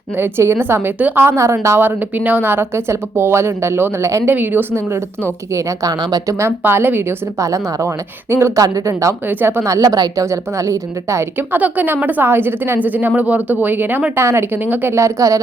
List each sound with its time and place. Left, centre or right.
0.2 s speech: right
1.8 s speech: right
6.6 s a woman's voice: right
7.3 s a woman's voice: right
9.2 s a woman's voice: right
9.6 s a woman's voice: right
11.3 s a woman's voice: right
14.3 s speech: right